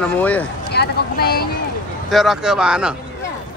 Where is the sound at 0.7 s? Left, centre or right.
Left.